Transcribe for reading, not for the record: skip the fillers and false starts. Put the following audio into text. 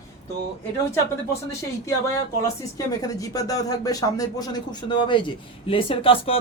তো এটা হচ্ছে আপনাদের পছন্দের সেই ইতি আবায়া, কলার সিস্টেম, এখানে জিপার দেওয়া থাকবে, সামনের পোর্শনে খুব সুন্দরভাবে এই যে লেসের কাজ করা।